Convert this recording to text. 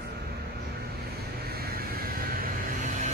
(no speech)